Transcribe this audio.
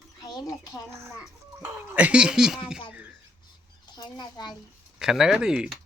খেলনা গাড়ি। খেলনা গাড়ি। খেলনা গাড়ি।